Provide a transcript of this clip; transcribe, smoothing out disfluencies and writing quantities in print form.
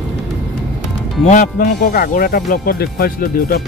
মই আপোনালোকক আগৰ এটা ব্লগত দেখুৱাইছিলোঁ দেউতাৰ।